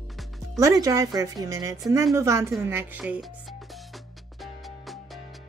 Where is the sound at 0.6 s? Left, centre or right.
Centre.